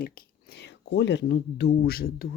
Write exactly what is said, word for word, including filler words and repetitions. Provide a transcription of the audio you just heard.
Колір, ну, дуже-дуже.